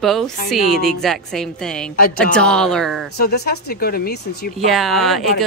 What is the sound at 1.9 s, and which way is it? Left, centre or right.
Speech, left.